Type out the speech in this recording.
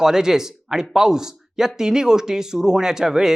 Colleges आणि पाऊस या तिन्ही गोष्टी सुरू होण्याच्या वेळेत.